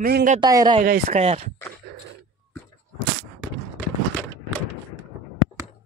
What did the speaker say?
महंगा टायर आएगा इसका यार।